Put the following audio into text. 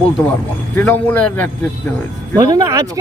বলতে পারবো না, তৃণমূলের নেতৃত্বে হয়েছে। আজকে।